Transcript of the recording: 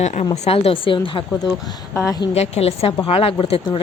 ಮಸಾಲೆ ದೋಸೆ ಒಂದು ಹಾಕೋದು, ಹಿಂಗೆ ಕೆಲಸ ಭಾಳ ಆಗ್ಬಿಡ್ತೈತೆ ನೋಡ್ರಿ.